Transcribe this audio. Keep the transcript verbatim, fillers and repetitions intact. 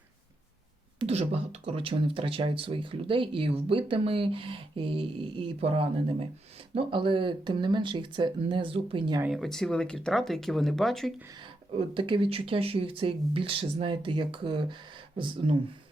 Дуже багато, коротше, вони втрачають своїх людей і вбитими, і, і пораненими. Ну, але тим не менше їх це не зупиняє. Оці великі втрати, які вони бачать, таке відчуття, що їх це як більше, знаєте, як, ну,